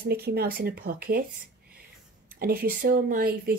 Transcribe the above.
Mickey Mouse in a pocket. And if you saw my video